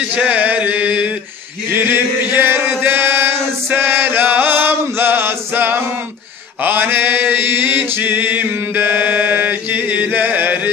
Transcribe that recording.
İçeri girip yerden selamlasam, hani içimdekileri.